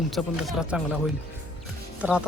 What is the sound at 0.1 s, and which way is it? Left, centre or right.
Speech, centre.